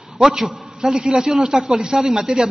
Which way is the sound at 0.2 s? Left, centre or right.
Centre.